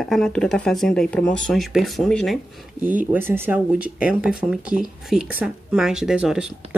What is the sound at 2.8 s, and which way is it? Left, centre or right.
Speech, right.